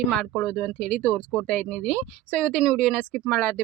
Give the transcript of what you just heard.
ಮಾಡ್ಕೊಳ್ಳೋದು ಅಂತ ಹೇಳಿ ತೋರಿಸ್ಕೊಡ್ತಾ ಇದ್ದೀನಿ. ಸೊ ಇವತ್ತಿನ ವಿಡಿಯೋನ ಸ್ಕಿಪ್ ಮಾಡಲಾರ್ದೆ.